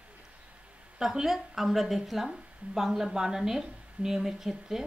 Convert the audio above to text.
তাহলে আমরা দেখলাম বাংলা বানানের নিয়মের ক্ষেত্রে।